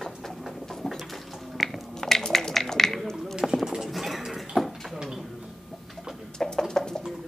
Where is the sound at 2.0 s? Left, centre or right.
Centre.